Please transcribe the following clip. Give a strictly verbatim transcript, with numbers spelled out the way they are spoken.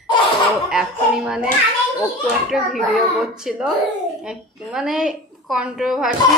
তো এখনই মানে অপু একটা ভিডিও করছিল, মানে কন্ট্রোভার্সি।